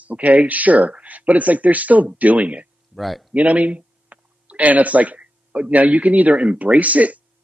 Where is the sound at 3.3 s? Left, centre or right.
Right.